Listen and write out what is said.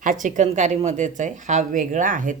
हा चिकनकारीमध्येच आहे, हा वेगळा आहे.